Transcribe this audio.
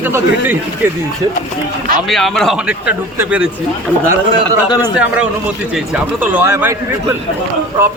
তো গেটেই আটকে দিয়েছে। আমরা অনেকটা ঢুকতে পেরেছি, তারপরে ওদের অফিসে আমরা অনুমতি চেয়েছি। আমরা তো ল অ্যাবাইড পিপল।